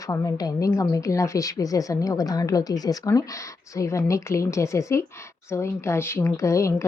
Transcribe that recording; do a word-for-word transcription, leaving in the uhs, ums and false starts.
Ferment అయింది. ఇంకా మిగిలిన ఫిష్ పీసెస్ అన్నీ ఒక దాంట్లో తీసేసుకొని, సో ఇవన్నీ క్లీన్ చేసేసి, సో ఇంకా షింక్ ఇంకా.